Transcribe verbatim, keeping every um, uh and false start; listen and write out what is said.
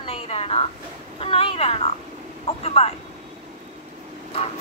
नहीं रहना तो नहीं रहना। Okay bye.